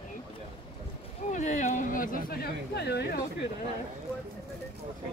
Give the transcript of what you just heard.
Ó, de jó, gazdos vagyok. Nagyon jó, különös.